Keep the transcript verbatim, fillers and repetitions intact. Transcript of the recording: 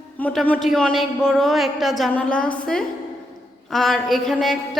মোটামুটি অনেক বড় একটা জানালা আছে। আর এখানে একটা।